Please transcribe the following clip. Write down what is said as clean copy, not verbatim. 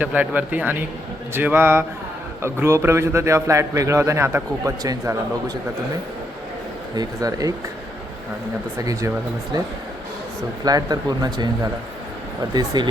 फ्लॅटवरती. आणि जेव्हा गृहप्रवेश होता तेव्हा फ्लॅट वेगळा होता आणि आता खूपच चेंज झाला. बघू शकता तुम्ही, 1001. आणि आता सगळे जेवायला बसले. सो फ्लॅट तर पूर्ण चेंज झाला. वरती सिलिंग.